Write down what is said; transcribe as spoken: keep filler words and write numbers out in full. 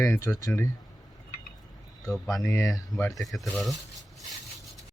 এঁচোড় চিংড়ি তো বানিয়ে বাড়িতে খেতে পারো।